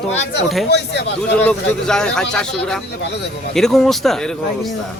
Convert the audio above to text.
ওঠে? দুজন লোক যদি যায় হয় 400 গ্রাম। এরকম অবস্থা? এরকম অবস্থা।